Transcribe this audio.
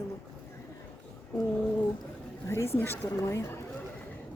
У грізні штурми.